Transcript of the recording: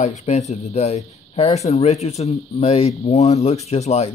Expensive today. Harrison Richardson made one, looks just like